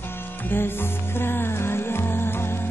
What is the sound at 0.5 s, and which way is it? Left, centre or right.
Music, left.